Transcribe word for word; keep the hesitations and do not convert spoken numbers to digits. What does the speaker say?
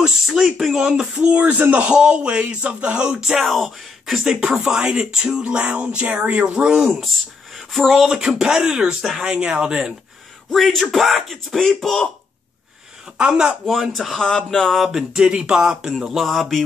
Sleeping on the floors and the hallways of the hotel because they provided two lounge area rooms for all the competitors to hang out in. Read your packets, people! I'm not one to hobnob and diddy bop in the lobby.